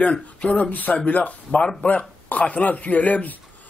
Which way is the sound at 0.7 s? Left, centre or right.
Left.